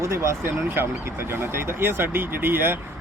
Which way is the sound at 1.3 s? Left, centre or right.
Right.